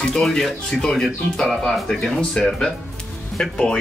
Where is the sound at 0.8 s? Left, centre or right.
Centre.